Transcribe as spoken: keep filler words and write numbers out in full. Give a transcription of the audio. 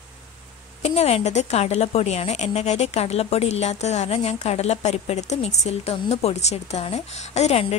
പിന്നെ വേണ്ടത് കടലപ്പൊടിയാണ്. എന്റെ കയ്യിൽ കടലപ്പൊടി ഇല്ലാത്ത കാരണം ഞാൻ കടലപ്പരിപ്പെടുത്ത് മിക്സിയിലിട്ട് ഒന്ന് പൊടിച്ചെടുത്തതാണ്. അത് രണ്ട്.